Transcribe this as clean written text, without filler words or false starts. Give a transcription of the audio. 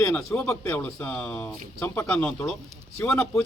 ಶಿವಭಕ್ತಿ ಅವಳು, ಚಂಪಕ ಅನ್ನುವಂಥವಳು ಶಿವನ ಪೂಜೆ.